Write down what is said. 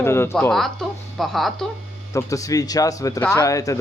Додатково. Багато, багато. Тобто свій час витрачаєте.